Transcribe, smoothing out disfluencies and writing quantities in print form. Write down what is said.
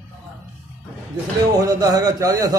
جس لے اوہ ہو جاندا ہیگا 40۔